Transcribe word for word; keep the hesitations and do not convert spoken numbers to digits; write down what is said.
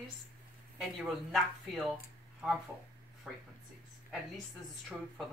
And you will not feel harmful frequencies. At least this is true for the